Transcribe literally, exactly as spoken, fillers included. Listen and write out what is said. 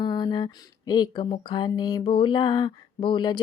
एकमुखाने बोला बोला.